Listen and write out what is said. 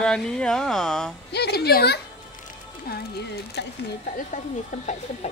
Rania. Ni macam ni ah. Ha, ya, letak sini, letak sini, tempat.